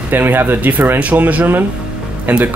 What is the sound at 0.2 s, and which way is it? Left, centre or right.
Speech, right.